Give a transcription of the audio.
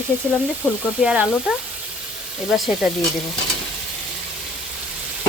রেখেছিলাম যে ফুলকপি আর আলুটা, এবার সেটা দিয়ে দেবো।